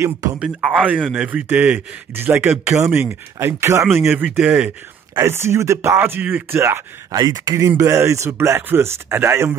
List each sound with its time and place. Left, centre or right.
0.4 s speech: centre; by 4.2 s right
4.2 s speech: right
5.2 s speech: right
5.8 s speech: right
7.1 s speech: right
7.5 s speech: right